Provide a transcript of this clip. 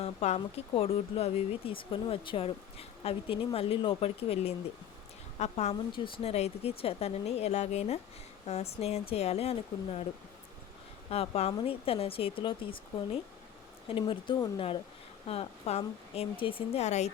పాముకి కోడిగుడ్లు అవి ఇవి తీసుకొని వచ్చాడు. అవి తిని మళ్ళీ లోపలికి వెళ్ళింది. ఆ పామును చూసిన రైతుకి తనని ఎలాగైనా స్నేహం చేయాలి అనుకున్నాడు. ఆ పాముని తన చేతిలో తీసుకొని నిమురుతూ ఉన్నాడు. ఆ పాము ఏం చేసింది? ఆ రైతు.